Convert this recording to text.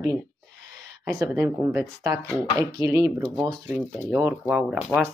Bine. Hai să vedem cum veți sta cu echilibru vostru interior, cu aura voastră.